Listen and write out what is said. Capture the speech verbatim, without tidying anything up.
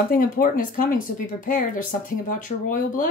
Something important is coming, so be prepared. There's something about your royal blood.